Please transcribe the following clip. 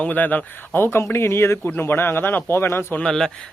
அவங்க தான் இருந்தாலும் அவ கம்பெனிக்கு நீ எதுக்கு கூட்டின்னு போன, அங்கே தான் நான் போவேணான்னு சொன்னேன்ல.